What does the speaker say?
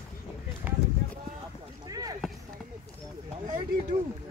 82.